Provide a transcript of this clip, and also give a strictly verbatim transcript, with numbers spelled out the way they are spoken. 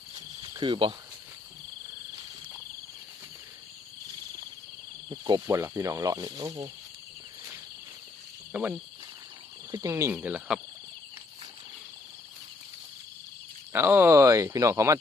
คือบ่ กบหมดละพี่น้องเลาะนี่โอ้โห แล้วมัน ก็ยังนิ่งแต่ละครับ โอ้ยพี่น้องเขามา